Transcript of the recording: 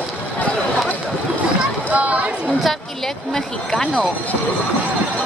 Un charquilet mexicano.